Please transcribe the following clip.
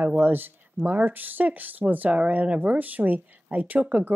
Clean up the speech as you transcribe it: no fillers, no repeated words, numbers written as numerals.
Was March 6th was our anniversary. I took a